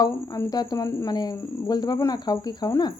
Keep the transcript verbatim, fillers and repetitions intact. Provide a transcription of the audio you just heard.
আমি তো আর তোমার মানে বলতে পারবো না খাও কি খাও না।